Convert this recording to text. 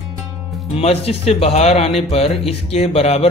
मस्जिद से बाहर आने पर इसके बराबर।